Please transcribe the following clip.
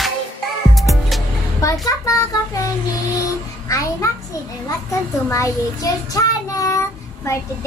What's up, mga ka-friendly? I'm Maxine and welcome to my YouTube channel. For